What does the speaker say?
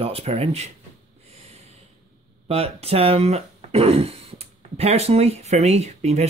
Dots per inch. But personally, for me, being